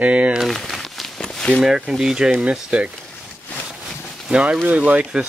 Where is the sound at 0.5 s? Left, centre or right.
Centre.